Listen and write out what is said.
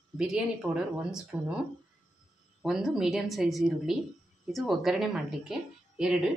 Biryani powder 1 spoon, ಒಂದು medium size ಈರುಳ್ಳಿ, ಇದು ಒಗ್ಗರಣೆ ಮಾಡಲಿಕ್ಕೆ 2.